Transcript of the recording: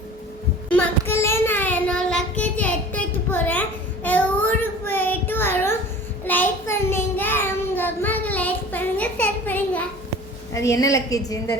மக்களே, நான் என்னோட லக்கேஜ் எடுத்து வைக்க போகிறேன். ஊருக்கு போயிட்டு வரோம். லைக் பண்ணுங்க, உங்கள் அம்மாவுக்கு லைக் பண்ணுங்க, ஷேர் பண்ணுங்க. அது என்ன லக்கேஜ்? இந்த.